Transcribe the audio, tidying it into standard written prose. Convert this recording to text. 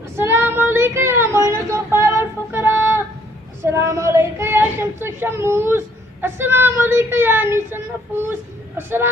السلام عليك يا معين الضعفاء والفقراء. السلام عليك يا شمس الشموس. السلام عليك يا أنيس النفوس. السلام.